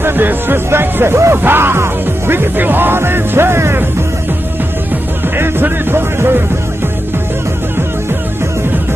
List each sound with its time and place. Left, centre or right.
0.0 s speech: right
5.4 s speech: right